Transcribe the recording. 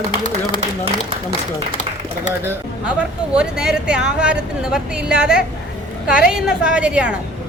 ഏവർക്കും നന്ദി, നമസ്കാരം. അടുത്തതായിട്ട് അവർക്ക് ഒരു നേരത്തെ ആഹാരത്തിന് നിവർത്തിയില്ലാതെ കരയുന്ന സാഹചര്യമാണ്.